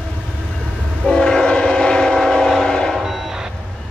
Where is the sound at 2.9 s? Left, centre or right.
Centre.